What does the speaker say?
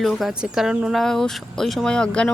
লোক আছে, কারণ ওরা ওই সময় অজ্ঞান।